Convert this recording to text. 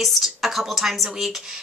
A couple times a week.